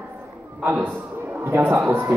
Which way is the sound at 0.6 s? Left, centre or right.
Right.